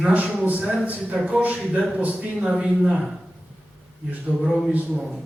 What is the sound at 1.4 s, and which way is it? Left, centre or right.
Speech, centre.